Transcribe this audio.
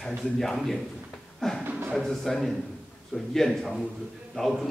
才至2点钟，才至3点钟，说延长物质，闹钟。